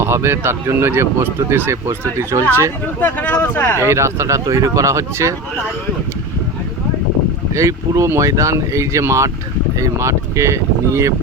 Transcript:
হবে, তার জন্য যে প্রস্তুতি, সে প্রস্তুতি চলছে। এই রাস্তাটা তৈরি করা হচ্ছে। এই পুরো ময়দান, এই যে মাঠ, এই মাঠকে নিয়ে।